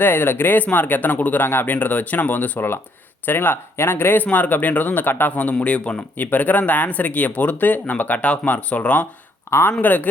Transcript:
இதில் grace mark எத்தனை கொடுக்குறாங்க அப்படின்றத வச்சு நம்ம வந்து சொல்லலாம். சரிங்களா? ஏன்னா கிரேஸ் மார்க் அப்படின்றது இந்த கட் ஆஃப் வந்து முடிவு பண்ணும். இப்போ இருக்கிற அந்த ஆன்சர் கீயை பொறுத்து நம்ம cut off mark சொல்கிறோம். ஆண்களுக்கு.